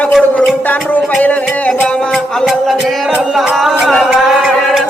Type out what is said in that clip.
కొడుకులుంటాను రూపాయలవే బామ అల్లల్ల నేరల్లా.